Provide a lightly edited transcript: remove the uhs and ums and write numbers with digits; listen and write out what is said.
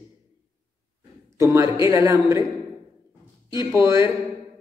Tomar el alambre y poder